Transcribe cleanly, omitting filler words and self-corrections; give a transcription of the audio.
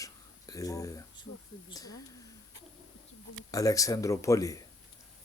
Alexandropoli.